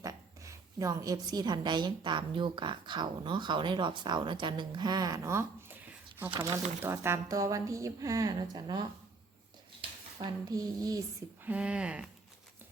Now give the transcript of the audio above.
น้อง FC ท่านใดยังตามอยู่กะเขาเนาะเขาในรอบเสาร์เนาะจ้ะ15เนาะ เอากลับมาลุ้นต่อตามต่อวันที่25เนาะจ้ะเนาะ วันที่25